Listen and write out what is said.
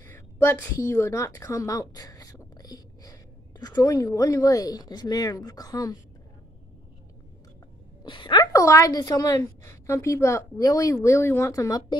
But he will not come out. So there's only one way this man will come. I don't know why there's some people really, really want some updates.